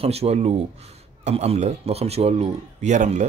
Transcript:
Xam si wàllu am-am la, moo xam si wàllu yaram la.